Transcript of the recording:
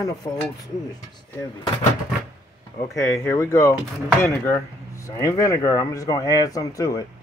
Manifolds. Ooh, it's heavy. Okay, here we go. The vinegar. Same vinegar. I'm just going to add some to it.